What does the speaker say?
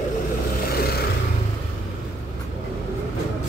(no speech)